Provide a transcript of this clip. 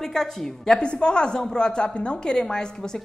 Aplicativo. E a principal razão para o WhatsApp não querer mais que você